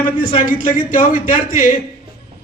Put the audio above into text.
मी सांगितलं की तेव्हा विद्यार्थी.